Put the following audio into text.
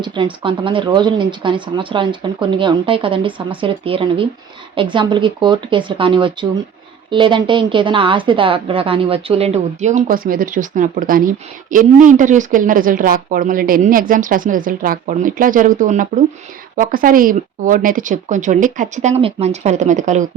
Friends, కొంతమంది రోజుల నుంచి కానీ సంవత్సరాల నుంచి కానీ కొన్ని ఉంటాయి కదండి సమస్యలు తీరనివి. ఎగ్జాంపుల్కి కోర్టు కేసులు కానివ్వచ్చు, లేదంటే ఇంకేదైనా ఆస్తి దగ్గర కానివ్వచ్చు, లేదంటే ఉద్యోగం కోసం ఎదురు చూస్తున్నప్పుడు కానీ, ఎన్ని ఇంటర్వ్యూస్కి వెళ్ళినా రిజల్ట్ రాకపోవడం, లేదంటే ఎన్ని ఎగ్జామ్స్ రాసినా రిజల్ట్ రాకపోవడం, ఇట్లా జరుగుతూ ఉన్నప్పుడు ఒక్కసారి ఈ వర్డ్ని అయితే చెప్పుకొని చూడండి, ఖచ్చితంగా మీకు మంచి ఫలితం అయితే కలుగుతుంది.